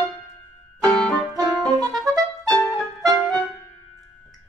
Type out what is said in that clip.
(no speech)